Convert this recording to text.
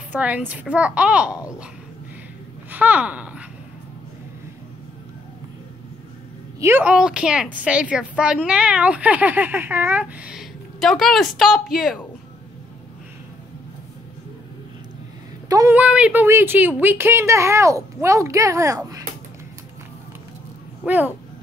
Friends for all. Huh. You all can't save your friend now. They're gonna stop you. Don't worry, Luigi. We came to help. We'll get him. We'll.